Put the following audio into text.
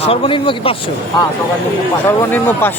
সর্বনিম্ন কি 500? হ্যাঁ, সর্বনিম্ন। সর্বনিম্ন 500।